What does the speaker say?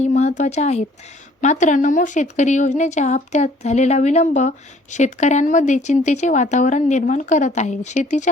महत्त्वाच्या आहेत. मात्र नमो शेतकरी योजनेच्या हप्त्यात झालेला विलंब शेतकऱ्यांमध्ये चिंतेचे वातावरण निर्माण करत आहे. शेतीच्या.